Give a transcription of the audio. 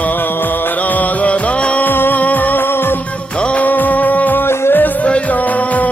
ఆరాధన నా యేసయ్యా.